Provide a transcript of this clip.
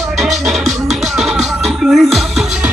(no speech)